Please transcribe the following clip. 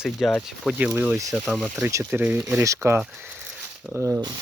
Сидять, поділилися там на 3-4 ріжка.